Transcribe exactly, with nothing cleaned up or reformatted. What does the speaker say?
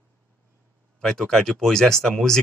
Vai tocar depois esta música.